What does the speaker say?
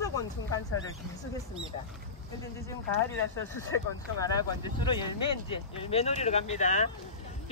곤충 관찰을 계속했습니다. 근데 이제 지금 가을이라서 수세곤충 안 하고 이제 주로 열매 놀이로 갑니다.